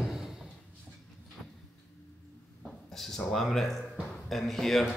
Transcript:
This is a laminate in here.